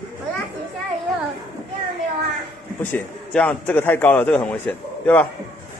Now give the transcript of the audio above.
我在学校也有这样溜啊。不行，这样这个太高了，这个很危险，对吧？